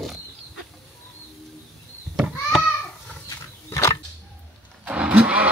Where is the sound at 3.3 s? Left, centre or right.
Left.